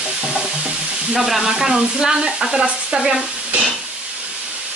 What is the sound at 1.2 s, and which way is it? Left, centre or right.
Stir, centre.